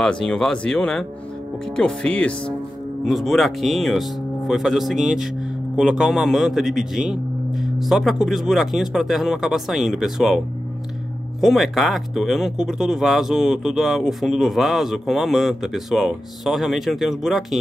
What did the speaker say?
Vasinho vazio, né? O que que eu fiz nos buraquinhos foi fazer o seguinte: colocar uma manta de bidim só para cobrir os buraquinhos para a terra não acabar saindo, pessoal. Como é cacto, eu não cubro todo o vaso, todo o fundo do vaso com a manta, pessoal. Só realmente não tem os buraquinhos.